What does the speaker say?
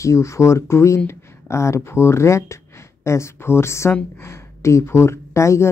Q for queen, R for rat, S for sun, T for tiger.